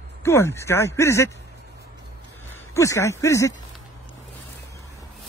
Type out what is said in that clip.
Go on, Sky. Where is it? Go on, Sky. Where is it?